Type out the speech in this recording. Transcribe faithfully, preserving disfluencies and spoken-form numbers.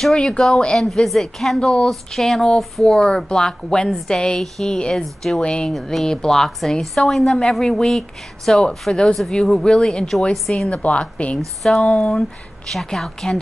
Sure you go and visit Kendall's channel for Block Wednesday. He is doing the blocks and he's sewing them every week. So for those of you who really enjoy seeing the block being sewn, check out Kendall.